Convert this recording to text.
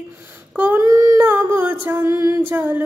কোন নব চঞ্চল।